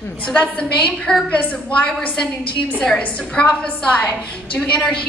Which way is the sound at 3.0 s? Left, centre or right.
Left.